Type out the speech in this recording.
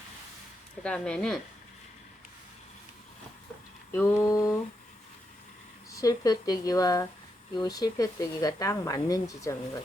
그 다음에는 요 실표뜨기와 요 실표뜨기가 딱 맞는 지점이거든요.